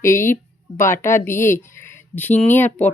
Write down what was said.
এই বাটা দিয়ে ঝিঙে আর।